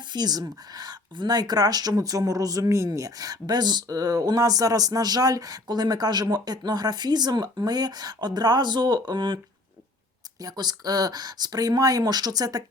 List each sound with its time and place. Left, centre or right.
0.1 s speech: right
10.4 s speech: right